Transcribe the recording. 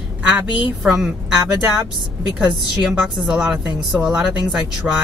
Abby from Abadabs, because she unboxes a lot of things. So a lot of things I try.